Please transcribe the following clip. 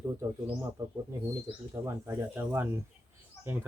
ตัวเจ้าจงลงมาปรากฏในหูในจักขุทวาร กายทวารแห่งข